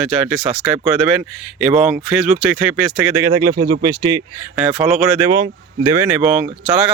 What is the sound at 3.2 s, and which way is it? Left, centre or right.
Speech, centre.